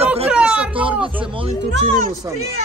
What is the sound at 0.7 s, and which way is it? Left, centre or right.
Speech, right.